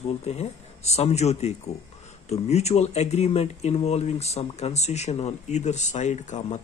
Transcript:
बोलते हैं समझौते को। तो mutual agreement involving some concession on either side का।